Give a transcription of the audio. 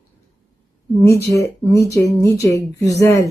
Nice, nice, nice güzel.